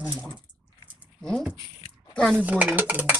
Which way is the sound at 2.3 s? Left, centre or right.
Centre.